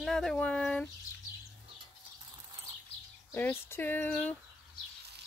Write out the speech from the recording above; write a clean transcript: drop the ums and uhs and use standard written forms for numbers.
Another one. There's two.